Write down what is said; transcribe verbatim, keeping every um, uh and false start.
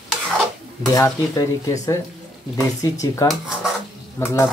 देहाती तरीके से देसी चिकन मतलब।